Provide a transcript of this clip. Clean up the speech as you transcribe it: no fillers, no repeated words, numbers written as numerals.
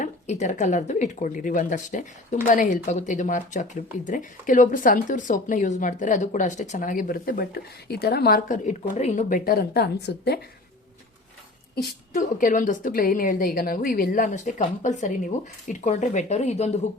ಈ ಥರ ಕಲರ್ದು ಇಟ್ಕೊಂಡಿರಿ ಒಂದಷ್ಟೇ, ತುಂಬಾ ಹೆಲ್ಪ್ ಆಗುತ್ತೆ ಇದು ಮಾರ್ಕ್ ಚಾಕ್ ಇದ್ದರೆ. ಕೆಲವೊಬ್ರು ಸಂತೂರ್ ಸೋಪ್ನ ಯೂಸ್ ಮಾಡ್ತಾರೆ, ಅದು ಕೂಡ ಅಷ್ಟೇ ಚೆನ್ನಾಗಿ ಬರುತ್ತೆ. ಬಟ್ ಈ ಥರ ಮಾರ್ಕರ್ ಇಟ್ಕೊಂಡ್ರೆ ಇನ್ನೂ ಬೆಟರ್ ಅಂತ ಅನಿಸುತ್ತೆ. ಇಷ್ಟು ಕೆಲವೊಂದು ವಸ್ತುಗಳು ಏನು ಹೇಳಿದೆ ಈಗ ನಾವು, ಇವೆಲ್ಲನಷ್ಟೇ ಕಂಪಲ್ಸರಿ ನೀವು ಇಟ್ಕೊಂಡ್ರೆ ಬೆಟರು. ಇದೊಂದು ಹುಕ್.